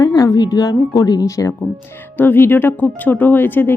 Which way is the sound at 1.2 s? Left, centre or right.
Left.